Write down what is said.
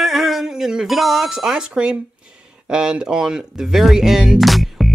Vanilluxe Ice Cream. And on the very end,